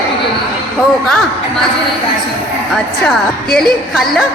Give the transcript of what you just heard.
हो का? अच्छा, केली, खाल्लं.